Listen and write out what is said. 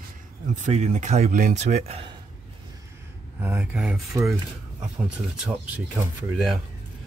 And feeding the cable into it, going through up onto the top, so you come through there.